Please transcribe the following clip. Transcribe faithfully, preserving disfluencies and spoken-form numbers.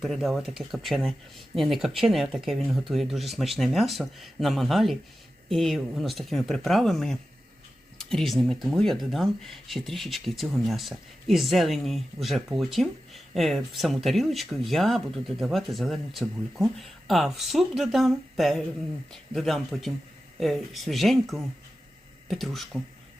Передав таке копчене, ні, не копчене, а таке він готує дуже смачне м'ясо на мангалі. І воно з такими приправами різними, тому я додам ще трішечки цього м'яса. Із зелені вже потім е, в саму тарілочку я буду додавати зелену цибульку, а в суп додам, додам потім е, свіженьку петрушку.